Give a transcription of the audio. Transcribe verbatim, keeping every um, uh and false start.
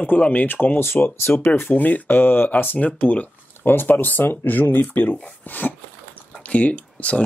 Tranquilamente como sua, seu perfume uh, assinatura. Vamos para o San Junipero. E San